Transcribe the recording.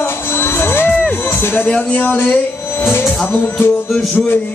C'est la dernière allée. À mon tour de jouer.